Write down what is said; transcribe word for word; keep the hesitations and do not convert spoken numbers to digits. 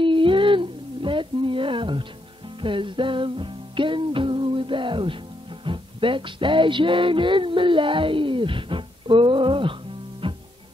In, let me out, 'cause I can do without vexation in my life. Oh.